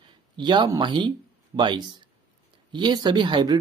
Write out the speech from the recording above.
या माही 22। ये सभी हाइब्रिड।